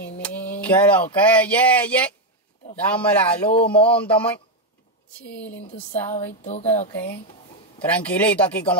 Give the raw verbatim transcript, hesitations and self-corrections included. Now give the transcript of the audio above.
¿Qué lo que, ye, ye? Dame la luz, móntame. Chilling, tú sabes, ¿y tú qué lo que es? Tranquilito aquí con los